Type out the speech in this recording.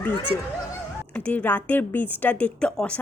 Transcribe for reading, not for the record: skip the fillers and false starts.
বিচে। রাতের বিচটা দেখতে।